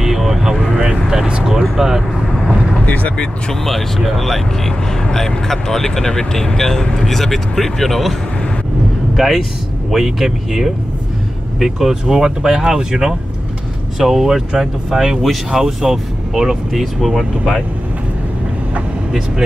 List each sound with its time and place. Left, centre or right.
0.0 s vehicle: centre
1.6 s vehicle: centre
2.8 s speech: left
3.6 s speech: centre
16.8 s speech: centre